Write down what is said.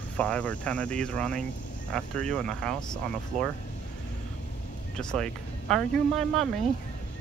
5 or 10 of these running after you in the house on the floor. Just like, are you my mommy?